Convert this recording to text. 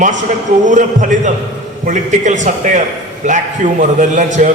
മാഷുടെ ക്രൂര ഫലിതം, political satire, black humour ഇതെല്ലാം ചേർന്ന്.